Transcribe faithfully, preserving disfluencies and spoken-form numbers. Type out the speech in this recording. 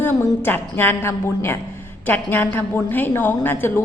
มื่อมึงจัดงานทำบุญเนี่ย จัดงานทำบุญให้น้องน่าจะรู้